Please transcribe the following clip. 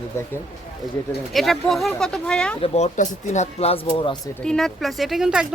দেখেন, এই যে এটা বহর কত ভাইয়া? এটা বহরটা আছে 3 হাত প্লাস বহর আছে এটা। 3 হাত প্লাস। এটা কিন্তু একদম।